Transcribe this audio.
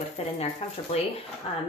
Would fit in there comfortably.